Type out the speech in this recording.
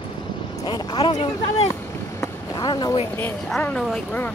And I don't know where it is. I don't know like where my